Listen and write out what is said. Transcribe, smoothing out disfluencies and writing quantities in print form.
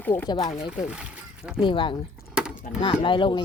กูจะวางไงกึ่ง นี่วาง น้ำไหลลง